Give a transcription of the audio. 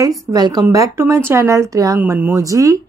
Guys, welcome back to my channel Triyang Manmoji.